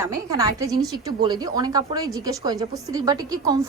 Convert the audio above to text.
আমি এখানে আরেকটা জিনিস একটু বলে দিই, অনেক কাপড়েই জিজ্ঞেস করেন যে সিল্ক বাটিক কি কম।